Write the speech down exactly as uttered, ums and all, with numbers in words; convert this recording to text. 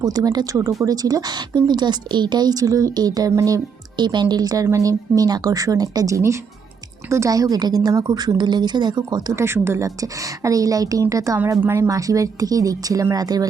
প্রতিমাটা ছোটো করেছিল, কিন্তু জাস্ট এইটাই ছিল এইটার মানে এই প্যান্ডেলটার মানে মেন আকর্ষণ একটা জিনিস। তো যাই হোক, এটা কিন্তু আমার খুব সুন্দর লেগেছে। দেখো কতটা সুন্দর লাগছে। আর এই লাইটিংটা তো আমরা মানে মাসি বাড়ির থেকেই দেখছিলাম রাতের বেলা।